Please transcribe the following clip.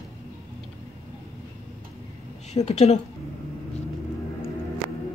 चलो।